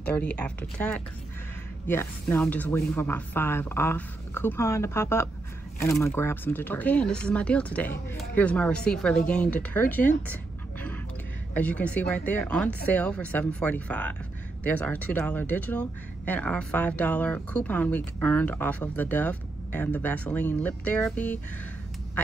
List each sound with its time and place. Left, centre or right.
0.0 s a woman's voice: centre
11.5 s speech: centre